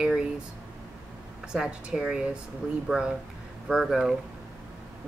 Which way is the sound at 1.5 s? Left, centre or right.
Centre.